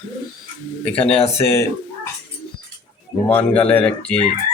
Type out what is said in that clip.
এখানে আছে রোমান গালের একটি।